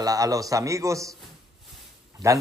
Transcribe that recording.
A los amigos.